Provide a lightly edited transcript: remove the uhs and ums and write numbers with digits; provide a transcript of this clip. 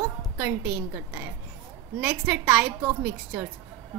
Contain करता है। Next है type of mixtures.